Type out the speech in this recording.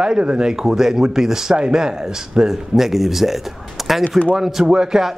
Greater than equal then would be the same as the negative z. And if we wanted to work out